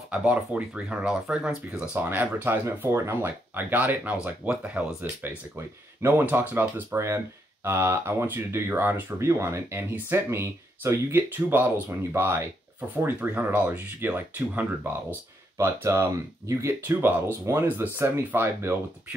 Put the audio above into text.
I bought a $4,300 fragrance because I saw an advertisement for it, and I'm like, I got it, and I was like, what the hell is this, basically? No one talks about this brand. I want you to do your honest review on it. And he sent me, so you get two bottles when you buy. For $4,300, you should get like 200 bottles. But you get two bottles. One is the 75 ml with the